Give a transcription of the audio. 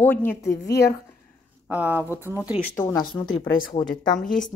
Подняты вверх. Вот внутри, что у нас внутри происходит? Там есть